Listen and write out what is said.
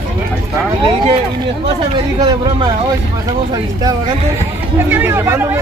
Ahí está. Y le dije, y mi esposa me dijo de broma, hoy si pasamos a visitar a Dorantes.